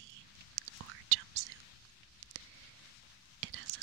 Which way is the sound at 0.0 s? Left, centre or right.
Right.